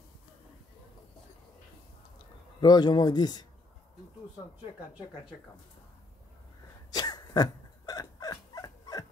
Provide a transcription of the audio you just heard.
Rođo moj, di si? Tu sam, čekam, čekam, čekam.